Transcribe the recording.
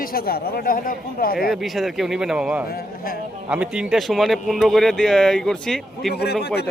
20,000, আর ওটা হলো 15,000। এই 20,000 কেউ নিবে না মামা। আমি তিনটে সমানে 15 করে ই করছি, 3 15 45।